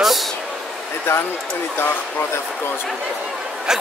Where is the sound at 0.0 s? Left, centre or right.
Centre.